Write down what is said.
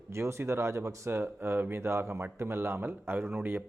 யோசித ராஜபக்ச மீதாக மட்டுமல்லாமல் அவருடைய